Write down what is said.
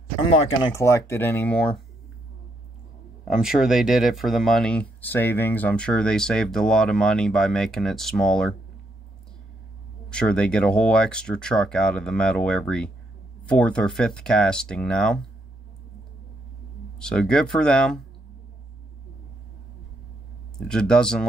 I'm not going to collect it anymore. I'm sure they did it for the money savings. I'm sure they saved a lot of money by making it smaller. I'm sure they get a whole extra truck out of the metal every fourth or fifth casting now. So good for them. It just doesn't